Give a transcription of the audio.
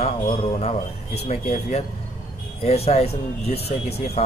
और रोना वगैरह। इसमें कैफियत ऐसा इस्म जिससे किसी।